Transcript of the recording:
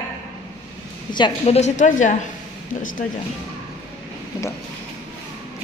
Icak, duduk situ aja. Duduk situ aja. Duduk.